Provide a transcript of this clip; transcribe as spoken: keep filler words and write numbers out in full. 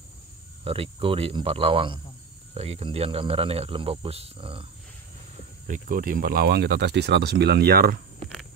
Rico di Empat Lawang. Lagi gantian kamera nih, gak gelem fokus. Nah, Rico di Empat Lawang, kita tes di seratus sembilan yard.